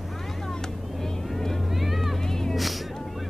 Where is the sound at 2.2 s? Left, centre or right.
Centre.